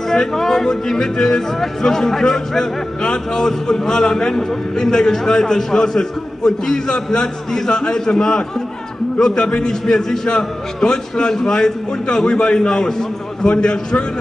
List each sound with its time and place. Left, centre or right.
0.1 s speech: centre
13.5 s a man's voice: left